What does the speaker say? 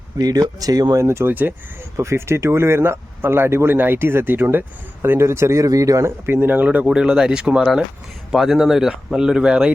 Video ചെയ്യുമോ എന്ന് ചോദിച്ച് ഇപ്പോൾ 52-ൽ വരുന്ന നല്ല അടിപൊളി നൈറ്റീസ് എത്തിയിട്ടുണ്ട്. അതിന്റെ ഒരു ചെറിയൊരു വീഡിയോ ആണ്. അപ്പോൾ ഇന്ന് ഞങ്ങളുടെ കൂടെയുള്ളത് ഹരീഷ് കുമാറാണ്. അപ്പോൾ ആദ്യം തന്നെ ഒരു നല്ലൊരു വെറൈറ്റി.